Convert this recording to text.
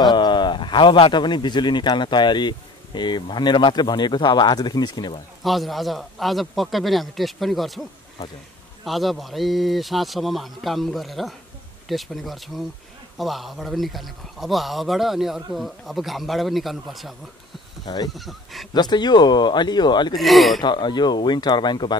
हावाबाट पनि बिजुली निकाल्न तयारी भनेर मात्रै भनिएको छ, अब आजदेखि निस्किने भयो। हजुर, आज पक्कै पनि हामी टेस्ट पनि गर्छौँ। हजुर, आज भरे साँझसम्ममा हामी काम गरेर टेस्ट पनि गर्छौँ। अब हावाबाट पनि निकाल्ने भयो, अब हावाबाट अनि अर्को अब घामबाट पनि निकाल्नुपर्छ अब है। जस्तै यो अलि यो अलिकति यो विन्ड टर्बाइनको बारेमा।